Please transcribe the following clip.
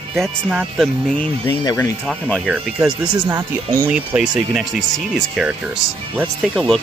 That's not the main thing that we're going to be talking about here, because this is not the only place that you can actually see these characters. Let's take a look.